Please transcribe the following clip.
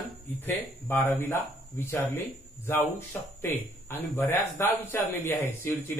इथे 12वीला विचारली जाऊ शकते आणि बऱ्याचदा विचारलेली आहे. सीडची.